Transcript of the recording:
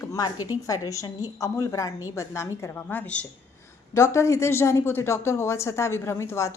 Marketing ફેડરેશનની Amul બ્રાન્ડની બદનામી કરવામાં આવી છે. ડોક્ટર હિતેશ જાની પોતે ડોક્ટર હોવા છતાં આવી ભ્રમિત વાતો.